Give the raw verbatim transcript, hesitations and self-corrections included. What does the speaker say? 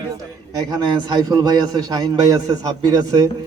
এখানে সাইফুল ভাই আছে, শাহিন ভাই আছে, সাব্বির আছে।